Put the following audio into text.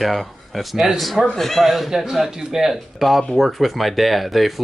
Yeah, that's nuts. And as a corporate pilot, that's not too bad. Bob worked with my dad. They flew